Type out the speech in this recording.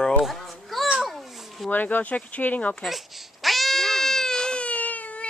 Let's go. You want to go trick-or-treating? Okay. Right now.